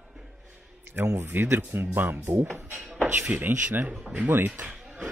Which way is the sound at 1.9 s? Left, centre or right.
Right.